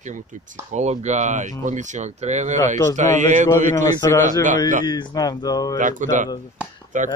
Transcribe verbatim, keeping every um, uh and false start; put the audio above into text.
Imamo tu i psihologa, mm-hmm. i kondicionog trenera, da, to i šta znam, jedu, i klinci, da, da, da. I, i znam da, ovaj, tako da, da, da, da. Tako.